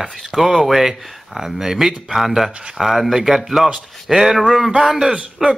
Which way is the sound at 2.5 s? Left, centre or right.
Right.